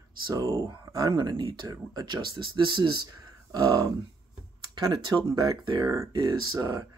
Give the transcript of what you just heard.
So I'm going to need to adjust this. This is kind of tilting back there is